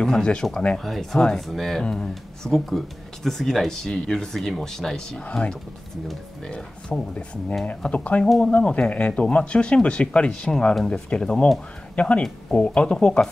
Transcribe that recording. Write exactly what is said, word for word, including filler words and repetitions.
感じでしょうかね。うん、はい、そうですね。はい、うん、すごくきつすぎないし、緩すぎもしないし、っていうところ絶妙ですね。そうですね。あと開放なので、えーとまあ、中心部しっかり芯があるんですけれども、やはりこうアウトフォーカス。